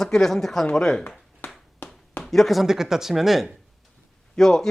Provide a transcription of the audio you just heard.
5개를 선택하는 거를 이렇게 선택했다 치면은 요